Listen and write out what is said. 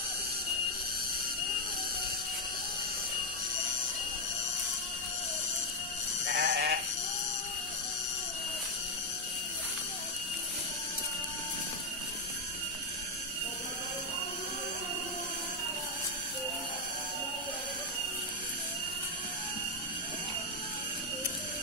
(no speech)